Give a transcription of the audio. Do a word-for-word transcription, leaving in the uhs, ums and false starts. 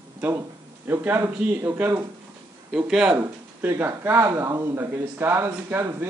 Então, eu quero que eu quero eu quero pegar cada um daqueles caras e quero ver.